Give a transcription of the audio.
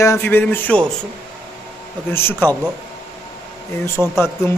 Gelen fiberimiz şu olsun. Bakın şu kablo. En son taktığım.